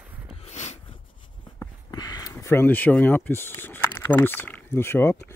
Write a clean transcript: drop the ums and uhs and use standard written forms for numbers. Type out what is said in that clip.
A friend is showing up. He's promised he'll show up.